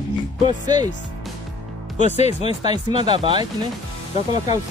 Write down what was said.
Vocês vão estar em cima da bike, né? Vai colocar o